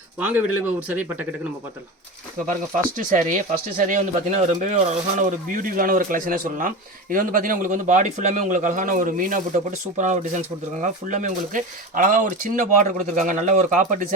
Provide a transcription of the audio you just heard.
வாங்க வீடியோவில் ஒரு சாரி பட்ட கிட்டக்கு நம்ம பார்த்துடலாம். இப்போ பாருங்கள், ஃபஸ்ட்டு சாரியே வந்து பார்த்தீங்கன்னா ரொம்பவே ஒரு அழகான ஒரு பியூட்டிஃபுல்லான ஒரு கலெக்ஷனே சொல்லலாம். இது வந்து பார்த்தீங்கன்னா உங்களுக்கு வந்து பாடி ஃபுல்லாமே உங்களுக்கு அழகான ஒரு மீனா புட்டை போட்டு சூப்பரான ஒரு டிசைன்ஸ் கொடுத்துருக்காங்க. ஃபுல்லாமே உங்களுக்கு அழகாக ஒரு சின்ன பார்டர் கொடுத்துருக்காங்க. நல்ல ஒரு காப்பர் டிசைன்.